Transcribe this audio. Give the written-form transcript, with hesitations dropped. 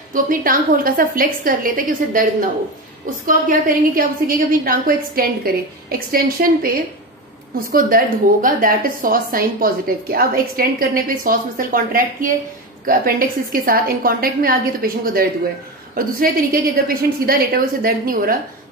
तो अपनी टांग को हल्का सा फ्लेक्स कर लेता है कि उसे दर्द ना हो। उसको आप क्या करेंगे कि आप उसे कहेंगे अपनी टांग को एक्सटेंड करें, एक्सटेंशन पे उसको दर्द होगा, that is psoas sign positive। कि अब एक्सटेंड करने पे sauce muscle contract किए अपेंडिक्स इसके साथ इन कॉन्टेक्ट में आ गए तो पेशेंट को दर्द हुआ है। और दूसरा तरीका कि अगर पेशेंट सीधा लेटा हुआ, उसे दर्द नहीं हो रहा।